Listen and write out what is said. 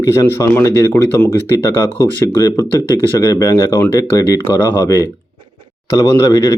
কিষাণ সম্মান নিধির 20তম কিস্তির টাকা খুব শীঘ্রই প্রত্যেকটি কৃষকের ব্যাঙ্ক অ্যাকাউন্টে ক্রেডিট করা হবে। তাহলে বন্ধুরা, ভিডিওটি।